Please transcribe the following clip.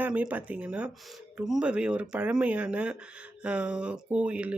எல்லாமே பார்த்திங்கன்னா ரொம்பவே ஒரு பழமையான கோயில்.